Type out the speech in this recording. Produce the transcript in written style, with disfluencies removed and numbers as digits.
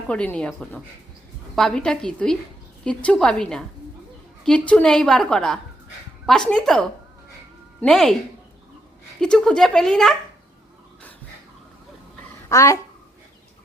করিনি এখনো। পাবিটা কি তুই? কিচ্ছু পাবি না, কিচ্ছু নেই বার করা। পাসনি তো? নেই, কিছু খুঁজে পেলি না? আয়।